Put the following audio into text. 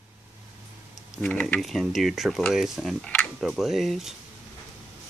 And you can do triple A's and double A's.